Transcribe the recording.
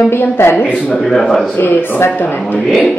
Ambientales. Es una primera fase. Exactamente. Muy bien.